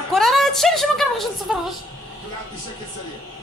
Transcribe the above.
الكره. راه هادشي علاش ما كنبغيش نتفرج. تلعب بشكل سريع.